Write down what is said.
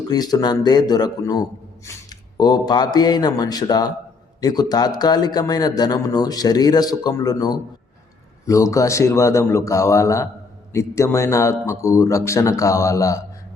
క్రీస్తునందే దొరకును. ఓ పాపి అయిన మనుషుడా, నీకు తాత్కాలికమైన ధనమును, శరీర సుఖములను, లోకాశీర్వాదములు కావాలా? నిత్యమైన ఆత్మకు రక్షణ కావాలా?